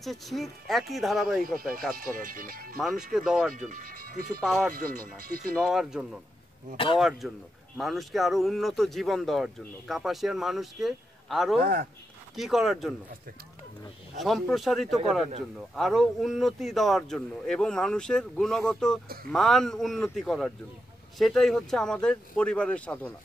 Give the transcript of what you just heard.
ঠিক একই ধারাবাহিকতায় কাজ করার জন্য, মানুষকে দেওয়ার জন্য, কিছু পাওয়ার জন্য না, কিছু নেওয়ার জন্য না, দেওয়ার জন্য, মানুষকে আরো উন্নত জীবন দেওয়ার জন্য, কাপাসিয়ার মানুষকে আরো কি করার জন্য, সম্প্রসারিত করার জন্য, আরো উন্নতি দেওয়ার জন্য এবং মানুষের গুণগত মান উন্নতি করার জন্য। সেটাই হচ্ছে আমাদের পরিবারের সাধনা।